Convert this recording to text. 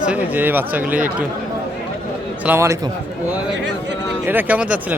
যে এই বাচ্চাগুলি একটু। সালাম আলাইকুম, এটা কেমন যাচ্ছিলেন?